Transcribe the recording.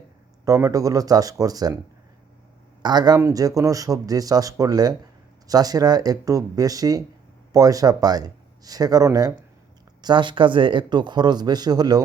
টমেটোগুলো চাষ করছেন। আগাম যে কোনো সবজি চাষ করলে চাষিরা একটু বেশি পয়সা পায়, সে কারণে চাষ কাজে একটু খরচ বেশি হলেও।